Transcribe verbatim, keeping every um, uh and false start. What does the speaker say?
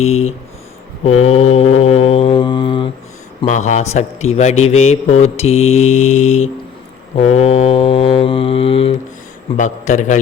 ஓம் மகாசக்தி வடிவே போற்றி. ஓம் பக்தர்கள்.